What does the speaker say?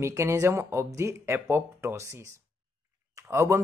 Mechanism of the apoptosis. अब हम